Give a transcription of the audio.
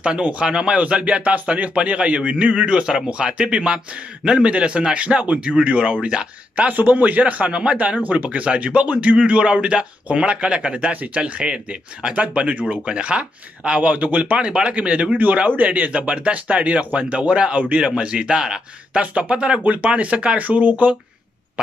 پښتنو خانما یو ځل بیا تاسو ته نیغ په نیغه یوې نوې ویډیو سره مخاطب یم. نن مې د لسه ناشنا غوندې ویډیو راوړې ده. تاسو به مو ژر خانما دا نن خو پکې څه عجیبه غوندې ویډیو راوړې ده، خو مړه کله کله داسې چل خیر دی، عادت به نه جوړو که نه. ښه، او د ګلپاڼې باره کې مې د ویډیو راوړې، ډېره زبردسته، ډېره خوندوره او ډېره مزیداره. تاسو ته پته ده ګلپاڼې څه کار شروع کړ؟